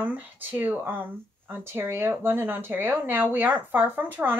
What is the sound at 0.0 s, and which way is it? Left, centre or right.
Speech, centre.